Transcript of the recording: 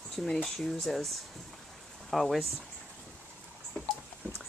Too many shoes as always.